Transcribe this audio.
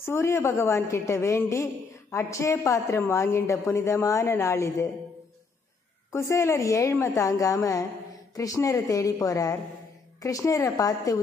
சூரிய பகவான் கிட்ட வேண்டி அட்சய பாத்திரம் வாங்கின்ற புனிதமான நாள் இது. குசேலர் ஏழ்மை தாங்காம கிருஷ்ணரை தேடி போறார். கிருஷ்ணரை பார்த்து